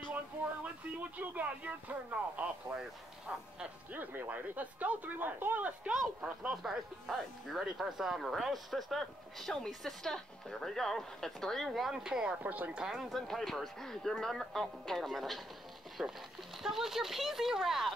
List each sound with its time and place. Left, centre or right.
0.9 s speech: right
3.9 s speech: right
6.5 s speech: centre
12.4 s speech: right
12.7 s speech: centre
13.1 s speech: centre
16.0 s speech: centre